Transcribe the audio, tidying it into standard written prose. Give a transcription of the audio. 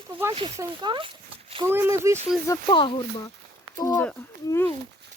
Побачив Санька, коли ми вийшли за пагорба, то ну,